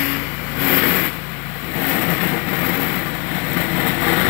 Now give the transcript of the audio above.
(no speech)